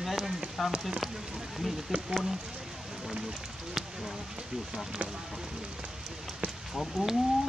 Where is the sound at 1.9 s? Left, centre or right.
Centre.